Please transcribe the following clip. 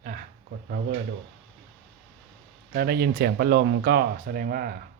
อ่ะ กด power ดู ถ้าได้ยินเสียงพัดลมก็แสดงว่า